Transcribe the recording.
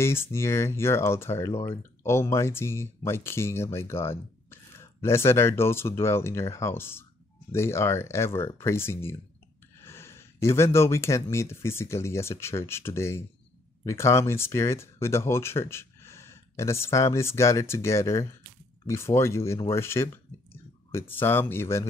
Place near your altar, Lord, Almighty, my King and my God. Blessed are those who dwell in your house. They are ever praising you. Even though we can't meet physically as a church today, we come in spirit with the whole church, and as families gather together before you in worship, with some even